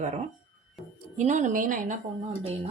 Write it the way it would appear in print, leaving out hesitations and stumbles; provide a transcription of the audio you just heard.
வரும். இன்னொன்று மெயினாக என்ன பண்ணணும் அப்படின்னா,